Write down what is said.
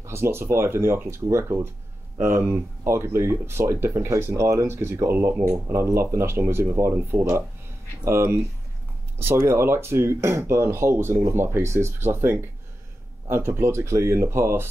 Has not survived in the archaeological record. Arguably a slightly different case in Ireland, because you've got a lot more, and I love the National Museum of Ireland for that. So yeah, I like to burn holes in all of my pieces because I think anthropologically in the past